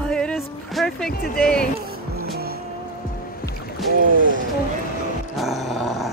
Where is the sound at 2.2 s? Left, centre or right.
Right.